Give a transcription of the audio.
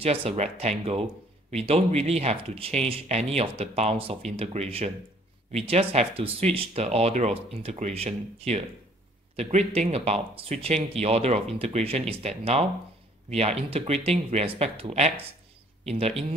Just a rectangle, we don't really have to change any of the bounds of integration. We just have to switch the order of integration here. The great thing about switching the order of integration is that now we are integrating with respect to x in the inner